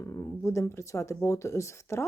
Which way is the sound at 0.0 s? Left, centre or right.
Left.